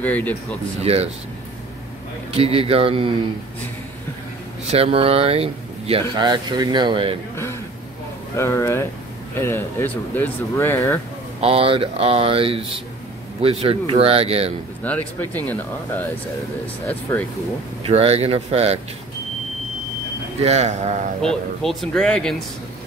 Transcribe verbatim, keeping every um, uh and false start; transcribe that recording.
Very difficult to summon. Yes. Gigagun Samurai. Yes, I actually know it. All right. And uh, there's a, there's the rare. Odd Eyes Wizard Ooh. Dragon. Was not expecting an Odd Eyes out of this. That's very cool. Dragon effect. Yeah. Pull, pulled some dragons.